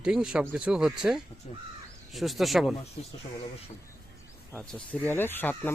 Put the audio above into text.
সব কিছু হচ্ছে। আচ্ছা। সুস্থ সবল। সুস্থ সবল অবশ্যই। আচ্ছা, সিরিয়ালের 7 নাম্বার।